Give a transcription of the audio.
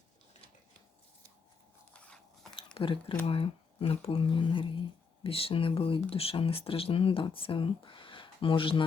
Перекриваю, наповнюю енергії. Більше не болить душа, не страждає. Ну да, це можна.